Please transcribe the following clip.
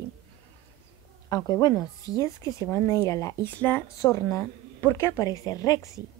Aunque bueno, si es que se van a ir a la isla Sorna, ¿por qué aparece Rexy?